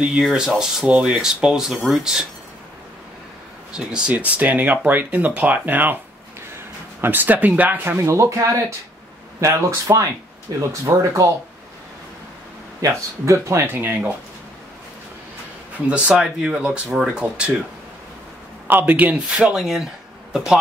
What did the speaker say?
The years, I'll slowly expose the roots. So you can see it's standing upright in the pot now. I'm stepping back, having a look at it. That looks fine. It looks vertical. Yes, good planting angle. From the side view, it looks vertical too. I'll begin filling in the pot.